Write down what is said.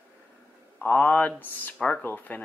Odd sparkle finish.